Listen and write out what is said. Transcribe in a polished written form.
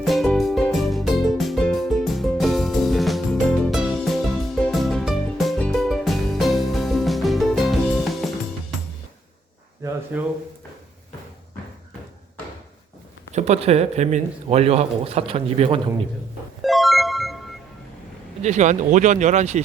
안녕하세요. 첫 번째 배민 완료하고 4,200원 적립. 현재 시간 오전 11시.